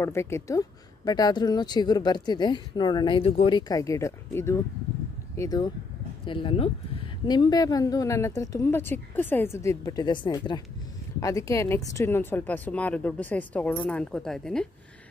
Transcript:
ಕೊಡಬೇಕಿತ್ತು, ಬಟ್ ಆದ್ರೂ ಚಿಗುರು ಬರ್ತಿದೆ, ನೋಡೋಣ. ಇದು ಗೋರಿಕಾಯಿ ಗಿಡ, ಇದು ಎಲ್ಲನೂ. ನಿಂಬೆ ಬಂದು ನನ್ನ ಹತ್ರ ತುಂಬ ಚಿಕ್ಕ ಸೈಜದ್ದು ಇದ್ಬಿಟ್ಟಿದೆ ಸ್ನೇಹಿತರೆ. ಅದಕ್ಕೆ ನೆಕ್ಸ್ಟ್ ಇನ್ನೊಂದು ಸ್ವಲ್ಪ ಸುಮಾರು ದೊಡ್ಡ ಸೈಜ್ ತೊಗೊಳ್ಳೋಣ ಅನ್ಕೋತಾ ಇದ್ದೀನಿ.